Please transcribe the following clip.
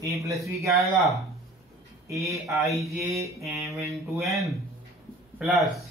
A plus B क्या आएगा? A I j m into n plus।